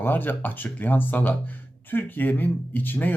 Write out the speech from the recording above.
Defalarca açıklayan Sadat, Türkiye'nin içine